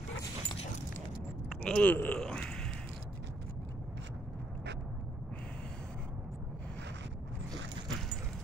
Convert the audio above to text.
Ugh.